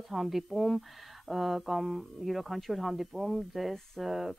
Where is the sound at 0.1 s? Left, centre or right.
Centre.